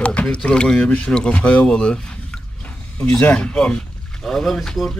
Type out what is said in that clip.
Evet, bir tragonya, bir şinokop, kaya balığı. Güzel. Adam iskorpit.